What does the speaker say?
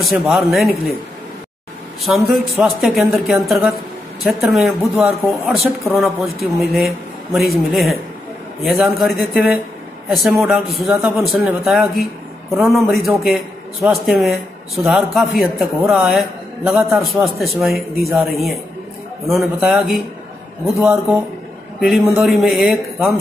से बाहर न निकले। सामुदायिक स्वास्थ्य केंद्र के अंतर्गत क्षेत्र में बुधवार को 68 कोरोना पॉजिटिव मरीज मिले हैं। यह जानकारी देते हुए SMO doctor Sujata Bansal ने बताया कि कोरोना मरीजों के स्वास्थ्य में सुधार काफी हद तक हो रहा है, लगातार स्वास्थ्य सेवाएं दी जा रही हैं। उन्होंने बताया कि बुधवार को पीली मंदौरी में एक, राम।